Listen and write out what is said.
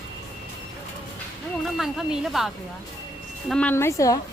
น้ำมันเขามีหรือเปล่าเสือ น้ำมันไหมเสือ